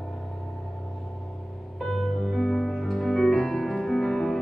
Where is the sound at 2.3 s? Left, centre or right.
Centre.